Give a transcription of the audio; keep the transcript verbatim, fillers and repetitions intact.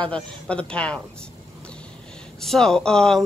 the by the pounds. So, um.